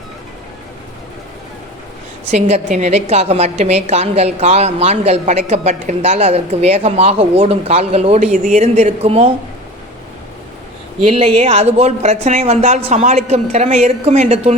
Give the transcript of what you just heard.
சிங்கத்தின் எடைக்காக மட்டுமே மான்கள் படைக்கப்பட்டிருந்தால் அதற்கு வேகமாக ஓடும் கால்களோடு இது இருந்திருக்குமோ? இல்லையே. அதுபோல் பிரச்சனை வந்தால் சமாளிக்கும் திறமை இருக்கும் என்று.